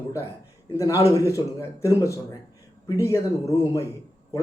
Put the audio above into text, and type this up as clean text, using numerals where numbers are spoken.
கூட இந்த 4 வரியை சொல்லுங்கள். திரும்ப சொல்கிறேன். பிடியதன் உருவமை.